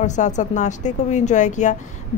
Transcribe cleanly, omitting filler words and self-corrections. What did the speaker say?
और साथ साथ नाश्ते को भी इंजॉय किया।